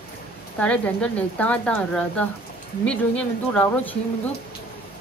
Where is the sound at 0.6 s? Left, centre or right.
Centre.